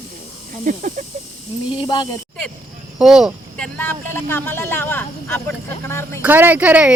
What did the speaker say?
मी बागत. हो. त्यांना आपल्याला कामाला लावा, आपण थकणार नाही. खरंय खरंय.